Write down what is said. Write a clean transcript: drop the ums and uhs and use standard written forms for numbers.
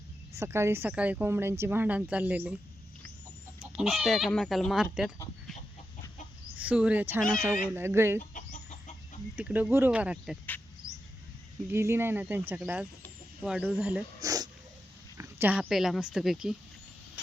सकाळी सकाळी कोंबड्यांची भांडण चाललेले, नुसतं एकामेकाला मारत्यात. सूर्य छान असा उगवलाय. गय तिकडं गुरुवार वाटतात, गेली नाही ना त्यांच्याकडं आज. वाढू झालं, चहा पेला मस्तपैकी.